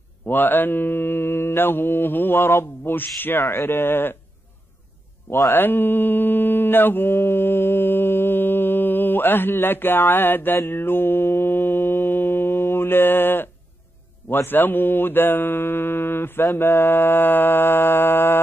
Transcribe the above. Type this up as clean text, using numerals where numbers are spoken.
وأنه هو رب الشعرى. وأنه أهلك عادا الأولى وثمودا فما.